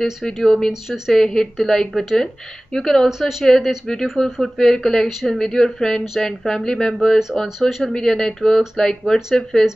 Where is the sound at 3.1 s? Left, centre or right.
Centre.